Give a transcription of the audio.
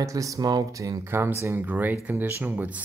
Lightly smoked and comes in great condition with